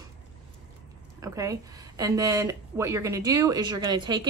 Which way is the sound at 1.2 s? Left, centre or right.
Centre.